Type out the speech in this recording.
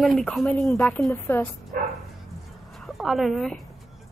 Going to be commenting back in the first, I don't know.